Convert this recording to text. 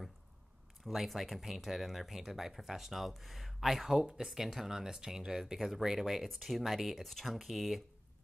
Lifelike and painted, and they're painted by professionals. I hope the skin tone on this changes because right away it's too muddy, it's chunky.